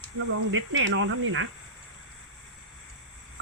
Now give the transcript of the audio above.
รับรองเด็ดแน่นอนครับนี่นะ